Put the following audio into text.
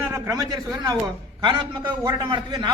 ಕ್ರಮ ಜರುಗಿಸಿದ್ರೆ ನಾವು ಕಾನೂನಾತ್ಮಕ ಹೋರಾಟ ಮಾಡ್ತೀವಿ. ನಾವು.